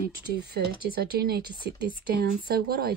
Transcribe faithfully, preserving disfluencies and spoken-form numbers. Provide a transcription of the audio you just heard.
Need to do first is I do need to sit this down. So what I